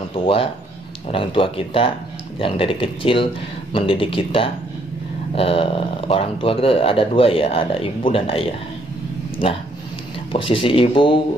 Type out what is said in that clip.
Orang tua kita yang dari kecil mendidik kita. Orang tua kita ada dua ya, ada ibu dan ayah. Nah, posisi ibu